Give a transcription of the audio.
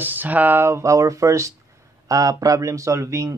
Let's have our first problem solving.